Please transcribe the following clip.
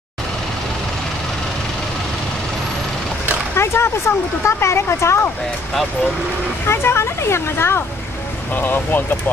อ้ายเจ้า ไปส่งประตู๋ต้าแปได้ก่อเจ้า แป ครับผม อ้ายเจ้า อันนั้นอะหยังอะเจ้า อ๋อ ห่วงกระป๋